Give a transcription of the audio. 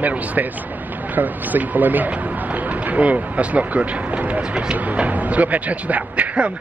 Metal stairs. Can't see below me. Oh, that's not good. So gotta pay attention to that.